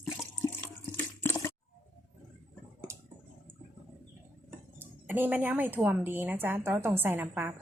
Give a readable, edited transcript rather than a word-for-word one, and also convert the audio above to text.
อันนี้มันยังไม่ท่วมดีนะจ๊ะ เราต้องใส่น้ำปลา